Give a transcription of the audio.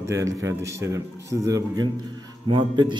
Değerli kardeşlerim, sizlere bugün muhabbet